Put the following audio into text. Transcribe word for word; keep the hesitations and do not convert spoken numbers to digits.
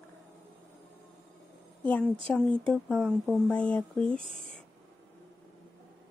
Yang cong itu bawang bombay ya guys.